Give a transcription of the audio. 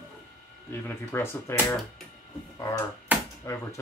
Even if you press it there or over to